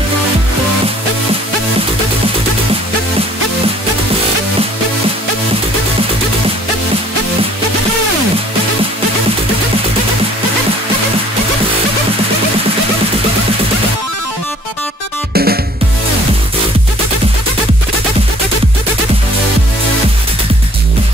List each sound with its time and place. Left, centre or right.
15.3 s music: right